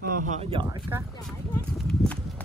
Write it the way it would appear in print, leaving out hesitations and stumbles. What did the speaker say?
Giỏi quá.